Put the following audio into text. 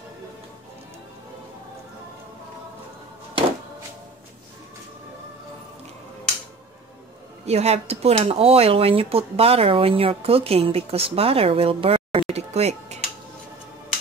You have to put an oil when you put butter when you're cooking because butter will burn pretty quick.